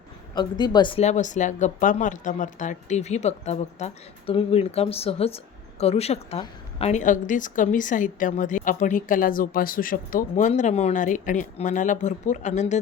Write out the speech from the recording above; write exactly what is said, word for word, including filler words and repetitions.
अगदी बसल्या बसल्या, गप्पा मारता मारता, टी व्ही बघता बघता तुम्ही विणकाम सहज करू शकता आणि अगदीच कमी साहित्यामध्ये आपण ही कला जोपासू शकतो. मन रमवणारी आणि मनाला भरपूर आनंद.